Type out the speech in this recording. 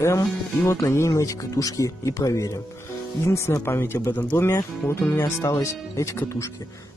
М, и вот на ней мы эти катушки и проверим. Единственная память об этом доме, вот у меня осталась эти катушки.